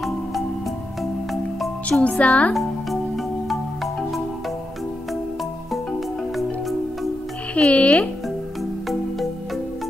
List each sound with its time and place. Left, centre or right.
1.9 s speech: left
3.4 s music: centre
7.5 s music: left